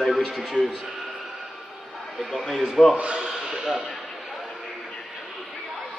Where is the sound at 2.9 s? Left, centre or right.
Right.